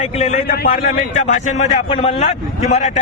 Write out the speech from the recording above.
ऐकलेलं आहे. त्या पार्लमेंटच्या भाषेमध्ये आपण म्हणलात की मराठा.